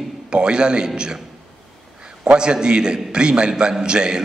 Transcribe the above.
Poi la legge. Quasi a dire prima il Vangelo.